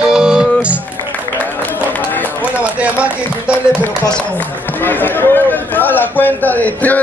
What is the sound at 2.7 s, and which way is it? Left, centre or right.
Speech, centre.